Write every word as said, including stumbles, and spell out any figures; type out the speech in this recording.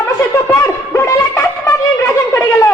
तमाशाचं पोर घोड्याला टाच मारली आणि राजांकडे गेलं.